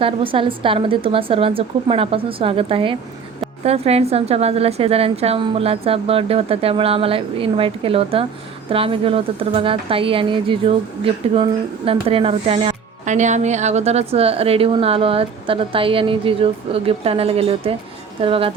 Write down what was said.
Star भुसाले स्टारमध्ये तुम्हा सर्वांचं खूप मनापासून स्वागत आहे. तर फ्रेंड्स, आमच्या बाजूला शेजाऱ्यांच्या मुलाचा बर्थडे होता, त्यामुळे आम्हाला इन्व्हाइट केलं होतं. तर आम्ही गेलो होतो. तर बघा, ताई आणि जिजू गिफ्ट घेऊन नंतर येणार होते आणि आम्ही अगोदरच रेडी होऊन आलो आहोत. तर ताई आणि जिजू गिफ्ट आणायला गेले होते. तर बघा.